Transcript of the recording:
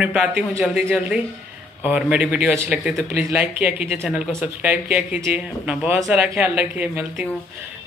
निपटाती हूँ जल्दी जल्दी। और मेरी वीडियो अच्छी लगती है तो प्लीज़ लाइक किया कीजिए, चैनल को सब्सक्राइब किया कीजिए। अपना बहुत सारा ख्याल रखिए। मिलती हूँ।